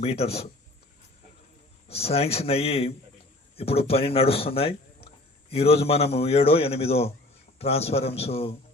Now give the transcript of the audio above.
Metres sanction అయ్యి ఇప్పుడు పని నడుస్తున్నాయి. ఈరోజు మనము 7వ 8వ ట్రాన్స్ఫారమ్స్.